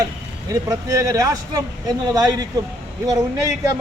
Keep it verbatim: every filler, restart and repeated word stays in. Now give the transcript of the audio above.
ഇനി പ്രത്യേക രാഷ്ട്രം എന്നുള്ളതായിരിക്കും ഇവർ ഉന്നയിക്കാൻ.